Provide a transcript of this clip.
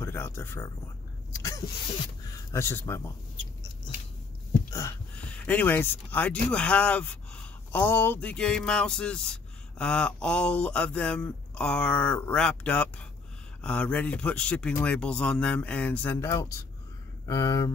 Put it out there for everyone. That's just my mom. Anyways, I do have all the Gamemouses. All of them are wrapped up, ready to put shipping labels on them and send out.